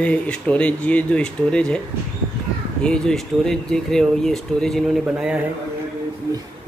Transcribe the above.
Storage, ये जो storage है, ये जो स्टोरेज देख रहे हो, ये स्टोरेज इन्होंने बनाया है।